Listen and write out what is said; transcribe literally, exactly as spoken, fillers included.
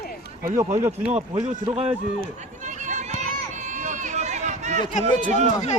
벌려 벌려 준영아, 벌려 들어가야지. 이게 동네 축구가.